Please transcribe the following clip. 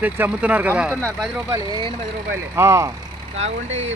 తెచ్చి అమ్ముతున్నారు కదా. అమ్ముతున్నారు 10 రూపాయలు, ఏ 10 రూపాయలు. కాకుంటే.